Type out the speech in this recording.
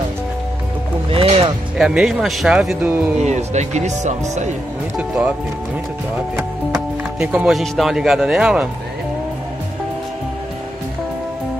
Documento. É a mesma chave do... Isso, da ignição, isso aí. Muito top, muito top. Tem como a gente dar uma ligada nela? Tem.